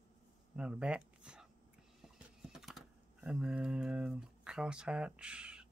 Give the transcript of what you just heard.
Another bats. And then crosshatch.